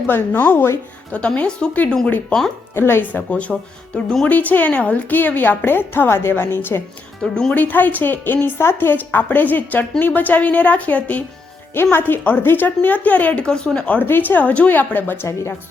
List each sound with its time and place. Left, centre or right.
0.1 s speech: left
1.1 s speech: centre
2.7 s a woman's voice: left; by 4.3 s centre
4.3 s a woman's voice: left
7.2 s speech: centre
7.5 s a woman's voice: left